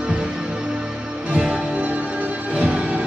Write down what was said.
(no speech)